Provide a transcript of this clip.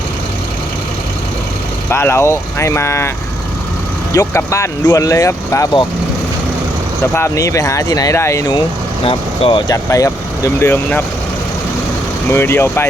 ปลาเหลาให้มายกกลับบ้านด่วนเลยครับปลาบอก สภาพนี้ไปหาที่ไหนได้หนูนะครับ ก็จัดไปครับเดิมๆนะครับ มือเดียวไป